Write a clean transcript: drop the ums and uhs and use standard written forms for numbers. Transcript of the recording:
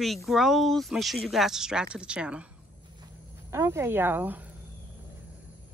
Grows. Make sure you guys subscribe to the channel. Okay, y'all.